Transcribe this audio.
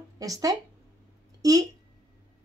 Este. Y